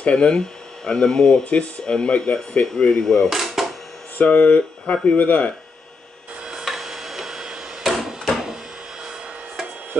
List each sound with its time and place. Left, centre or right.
0.0 s speech: left
3.0 s speech: centre
3.3 s a sound: centre
4.2 s speech: left
5.1 s speech: left
6.6 s printer: centre
8.3 s a sound: centre